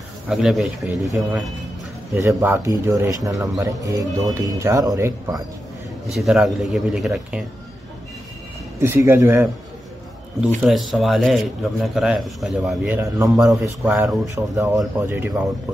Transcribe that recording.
अगले पेज पे लिखे हुए हैं, जैसे बाकी जो रेशनल नंबर है 1 2 3 4 और 1 5, इसी तरह अगले के भी लिख रखे हैं। इसी का जो है दूसरा सवाल है जो हमने करा है उसका जवाब ये रहा। Number of square roots of the all positive output।